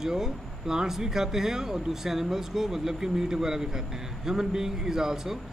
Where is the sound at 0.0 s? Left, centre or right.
Centre.